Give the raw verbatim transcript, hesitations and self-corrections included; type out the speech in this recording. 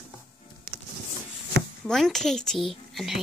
When Katie and her